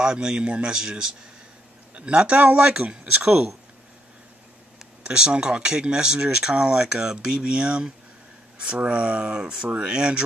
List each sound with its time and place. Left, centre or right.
0.0 s speech: centre
2.0 s a man's voice: right
5.0 s a man's voice: centre